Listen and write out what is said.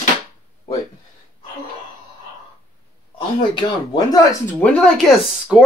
Wait. Oh my god, since when did I get a score?